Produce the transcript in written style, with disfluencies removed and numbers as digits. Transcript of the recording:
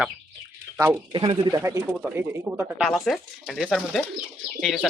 তাও এখানে যদি দেখাই এই কবুতর, এই যে এই কবুতরটা টাল আছে এন্ড রেসার মধ্যে এই রেসার।